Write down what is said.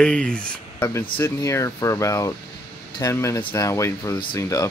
Days. I've been sitting here for about 10 minutes now waiting for this thing to